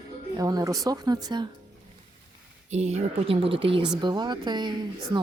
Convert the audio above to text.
Вони розсохнуться, і ви потім будете їх збивати. Знову.